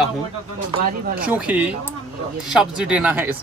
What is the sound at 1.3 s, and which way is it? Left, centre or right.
Speech, centre.